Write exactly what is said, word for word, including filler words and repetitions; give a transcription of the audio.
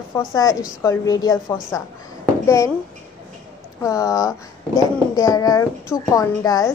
Fossa is called radial fossa. Then uh, then there are two condyles.